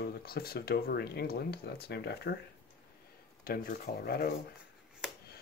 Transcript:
The Cliffs of Dover in England, that's named after. Denver, Colorado.